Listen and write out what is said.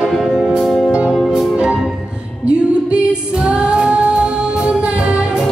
You'd be so nice.